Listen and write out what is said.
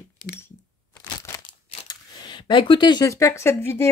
Ici. Bah écoutez, j'espère que cette vidéo